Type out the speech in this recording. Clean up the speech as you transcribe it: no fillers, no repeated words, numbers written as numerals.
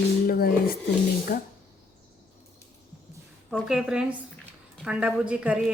ఫుల్గా వేస్తుంది ఇంకా. ఓకే ఫ్రెండ్స్, అండా బుజ్జి కర్రీ.